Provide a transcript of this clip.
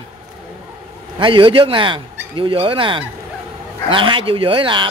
2,5 triệu trước nè, triệu rưỡi nè. Là 2,5 triệu là.